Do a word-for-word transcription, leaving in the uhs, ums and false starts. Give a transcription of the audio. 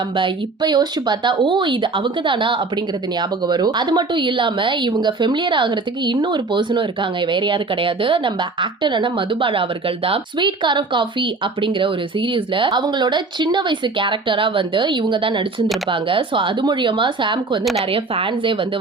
நம்ம இப்ப யோசிச்சு பார்த்தா, ஓ இது அவங்க தானா அப்படிங்கிறது ஞாபகம் வரும். அது மட்டும் இல்லாம இவங்க ஃபெமிலியர் ஆகிறதுக்கு இன்னொரு பர்சனும் இருக்காங்க, வேற யாரும் கிடையாது, நம்ம ஆக்டரான மதுபாலா அவர்கள் தான். ஸ்வீட் காரம் காஃபி அப்படிங்கிற ஒரு சீரீஸ்ல அவங்களோட சின்ன வயசு கேரக்டரா வந்து இவங்க தான் நடிச்சிருந்திருப்பாங்க. சோ அது மூலியமா சாம்க்கு வந்து நிறைய ஃபேன்ஸே வந்து.